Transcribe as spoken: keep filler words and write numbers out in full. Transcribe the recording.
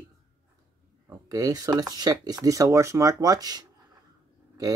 Okay, so let's check. Is this our smartwatch? Okay.